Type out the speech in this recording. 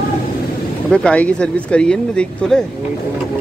अबे काहे की सर्विस करी है ना, देख तो ले।